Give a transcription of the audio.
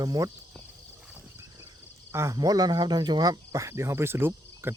หมด อ่ะหมดแล้วนะครับท่านผู้ชมครับไปเดี๋ยวเราไปสรุปกัน